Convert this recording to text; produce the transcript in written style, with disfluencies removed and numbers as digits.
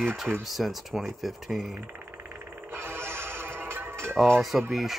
YouTube since 2015. Also be sure